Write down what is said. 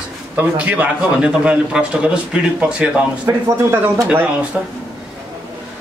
तपाईँ के भएको भन्ने तपाईँहरूले प्रश्न गर्नुहोस्। पीडित पक्ष यता आउनुहोस्। पीडित पक्ष उता जाउँ त। यता आउनुहोस् त।